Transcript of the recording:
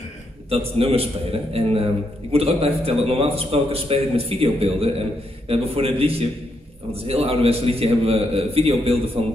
Dat nummer spelen. En ik moet er ook bij vertellen, normaal gesproken speel ik met videobeelden. En we hebben voor dit liedje, want het is een heel ouderwets liedje, hebben we videobeelden van